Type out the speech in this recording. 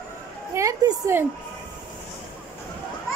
Neredesin?